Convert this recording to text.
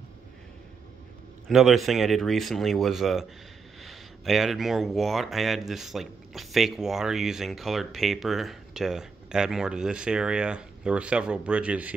Another thing I did recently was I added more water. I added this like fake water using colored paper to add more to this area. There were several bridges.